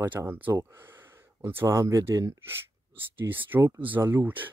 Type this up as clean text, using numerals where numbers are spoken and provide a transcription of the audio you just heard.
Weiter an. So, und zwar haben wir die Strobe Salute.